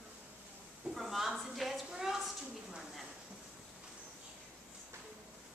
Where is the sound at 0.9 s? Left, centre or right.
Centre.